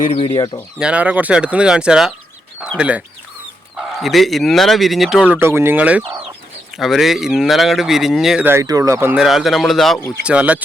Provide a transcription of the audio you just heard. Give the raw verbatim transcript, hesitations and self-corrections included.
ഒരു വീഡിയോ കേട്ടോ. ഞാൻ അവരെ കുറച്ച് അടുത്തുനിന്ന് കാണിച്ചു തരാം. ഉണ്ടല്ലേ, ഇത് ഇന്നലെ വിരിഞ്ഞിട്ടുള്ളൂ കേട്ടോ കുഞ്ഞുങ്ങൾ. അവർ ഇന്നലെ അങ്ങോട്ട് വിരിഞ്ഞ് ഇതായിട്ടുള്ളൂ. അപ്പം ഇന്ന് രാവിലെ തന്നെ നമ്മളിതാ ഉച്ച നല്ല.